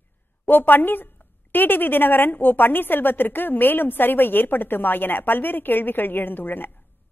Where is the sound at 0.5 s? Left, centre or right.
Left.